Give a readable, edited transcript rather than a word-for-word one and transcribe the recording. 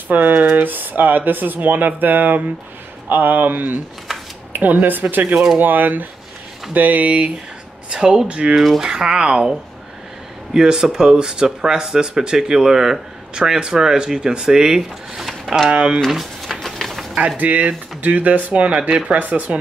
First, this is one of them. On this particular one, they told you how you're supposed to press this particular transfer, as you can see. I did do this one. I did press this one.